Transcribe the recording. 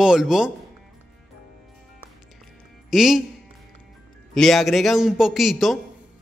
Polvo y le agregan un poquito.